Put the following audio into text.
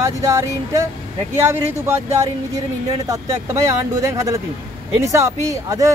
උපාධිධාරීන්ට රැකියා විරහිත උපාධිධාරීන් විදිහටම ඉන්න වෙන තත්ත්වයක් තමයි ආණ්ඩුව දැන් හදලා තියෙන්නේ. ඒ නිසා අපි අද